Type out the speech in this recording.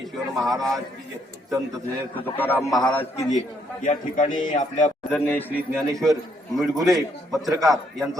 ज्ञानेश्वर महाराज की जय, संत तुकाराम महाराज की जय. या ठिकाणी आपल्या आदरणीय श्री ज्ञानेश्वर मिडगुले पत्रकार यांचा.